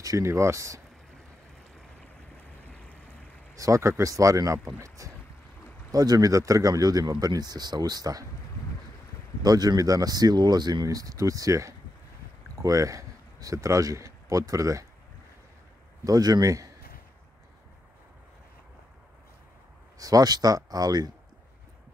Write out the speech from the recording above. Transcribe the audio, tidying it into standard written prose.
Većini vas svakakve stvari na pamet. Dođe mi da trgam ljudima brnjice sa usta. Dođe mi da na silu ulazim u institucije koje se traži potvrde. Dođe mi svašta, ali